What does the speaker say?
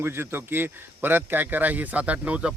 इच्छितो की परत काय करा, ही 7, 8, 9चा.